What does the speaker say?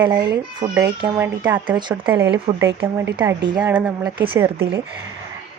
ഇലയിൽ ഫുഡ് കഴിക്കാൻ വേണ്ടിയിട്ട്, ആത്ത വെച്ച് കൊടുത്ത ഇലയിൽ ഫുഡ് കഴിക്കാൻ വേണ്ടിയിട്ട് അടിയാണ് നമ്മളൊക്കെ ചെറുതിൽ.